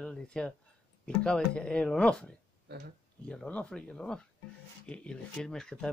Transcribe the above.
Decía, picaba y decía, el Onofre. Y el Onofre, y el Onofre. Y les firmes que estaban.